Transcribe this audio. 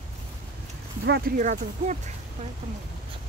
2-3 раза в год, поэтому вот.